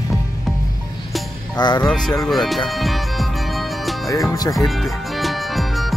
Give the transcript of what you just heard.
Agarrarse algo de acá. Ahí hay mucha gente.